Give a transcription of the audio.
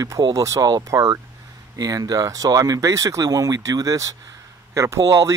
We pull this all apart, and so I mean, basically when we do this, got to pull all these.